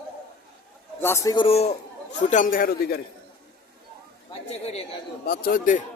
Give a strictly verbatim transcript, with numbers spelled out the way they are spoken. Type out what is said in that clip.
Jersey গরু সুটাম দেহের অধিকারী, বাচ্চা দে।